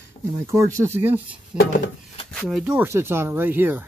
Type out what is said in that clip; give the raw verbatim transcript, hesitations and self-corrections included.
And my cord sits against, and my, and my door sits on it right here.